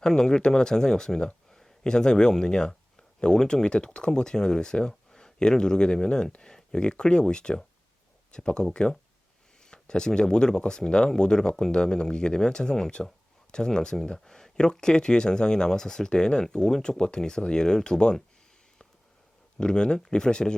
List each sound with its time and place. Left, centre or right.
0.0 s speech: centre
6.4 s a sound: centre
6.7 s speech: left
19.5 s speech: left